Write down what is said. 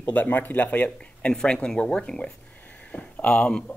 That Marquis de Lafayette and Franklin were working with.